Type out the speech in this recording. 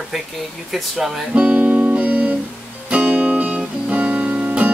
Pick it, you could strum it.